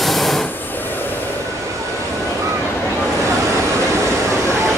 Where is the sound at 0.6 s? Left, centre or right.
Left.